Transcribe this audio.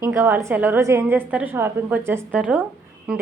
ఇంకా వాళ్ళు సెలవు రోజు ఏం చేస్తారు, షాపింగ్కి వచ్చేస్తారు. ఇంటి.